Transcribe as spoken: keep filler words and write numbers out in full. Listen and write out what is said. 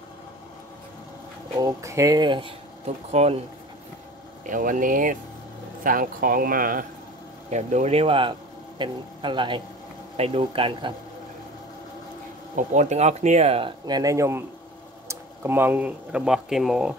โอเค ทุกคน เดี๋ยววันนี้ สั่งของมา เดี๋ยวดูดิว่าเป็นอะไร ไปดูกันครับ បងប្អូនទាំងអស់គ្នាថ្ងៃនេះខ្ញុំកំងរបស់គេមក។